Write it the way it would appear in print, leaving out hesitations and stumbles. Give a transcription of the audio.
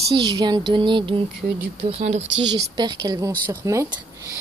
Ici, je viens de donner donc du purin d'ortie, j'espère qu'elles vont se remettre.